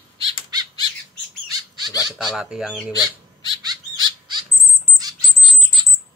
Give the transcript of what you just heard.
Coba kita latih yang ini bos.